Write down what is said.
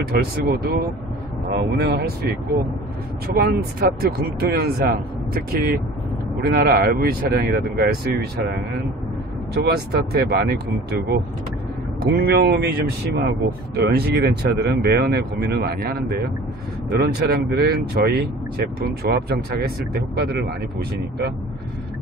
덜 쓰고도 운행을 할 수 있고, 초반 스타트 굼뜸 현상, 특히 우리나라 RV 차량이라든가 SUV 차량은 초반 스타트에 많이 굼뜨고 공명음이 좀 심하고 또 연식이 된 차들은 매연에 고민을 많이 하는데요. 이런 차량들은 저희 제품 조합 장착했을 때 효과들을 많이 보시니까.